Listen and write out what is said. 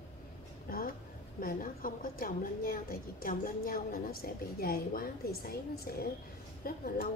Đó, mà nó không có chồng lên nhau, tại vì chồng lên nhau là nó sẽ bị dày quá thì sấy nó sẽ rất là lâu.